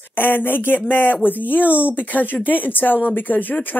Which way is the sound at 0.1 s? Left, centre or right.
Left.